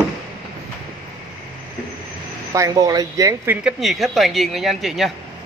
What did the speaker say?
Toàn bộ là dán phin cách nhiệt hết toàn diện rồi nha anh chị nha.